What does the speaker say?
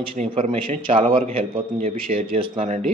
Information చాలా వరకు help అవుతుందని చెప్పి షేర్ చేస్తున్నానండి.